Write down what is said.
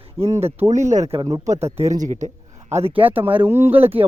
இந்த தொழிலில் இருக்கிற நுட்பத்தை தெரிஞ்சுக்கிட்டு அதுக்கேற்ற மாதிரி உங்களுக்கு.